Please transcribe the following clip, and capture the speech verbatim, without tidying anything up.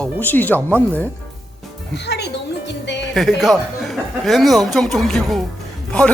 아, 옷이 이제 안 맞네. 팔이 너무 긴데 배가 배는 엄청 쫑기고.